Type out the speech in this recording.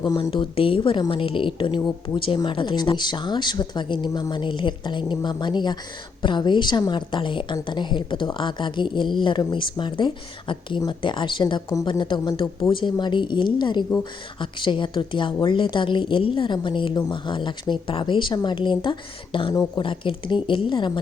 ತಗೊಂಬಂದು ದೇವರ ಮನೆಯಲ್ಲಿ ಇಟ್ಟು ನೀವು ಪೂಜೆ ಮಾಡೋದ್ರಿಂದ ಶಾಶ್ವತವಾಗಿ ನಿಮ್ಮ ಮನೆಯಲ್ಲಿ ಇರ್ತಾಳೆ, ನಿಮ್ಮ ಮನೆಯ ಪ್ರವೇಶ ಮಾಡ್ತಾಳೆ ಅಂತಲೇ ಹೇಳ್ಬೋದು. ಹಾಗಾಗಿ ಎಲ್ಲರೂ ಮಿಸ್ ಮಾಡದೆ ಅಕ್ಕಿ ಮತ್ತು ಅರಿಶಿಣದ ಕೊಂಬನ್ನು ತೊಗೊಂಬಂದು ಪೂಜೆ ಮಾಡಿ. ಎಲ್ಲರಿಗೂ ಅಕ್ಷಯ ತೃತೀಯ ಒಳ್ಳೆಯದಾಗಲಿ, ಎಲ್ಲರ ಮನೆಯಲ್ಲೂ ಮಹಾಲಕ್ಷ್ಮಿ ಪ್ರವೇಶ ಮಾಡಲಿ ಅಂತ ನಾನು ಕೂಡ ಕೇಳ್ತೀನಿ. ಎಲ್ಲರ ಮನೆ.